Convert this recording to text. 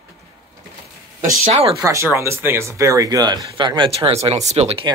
The shower pressure on this thing is very good. In fact, I'm gonna turn it so I don't spill the can.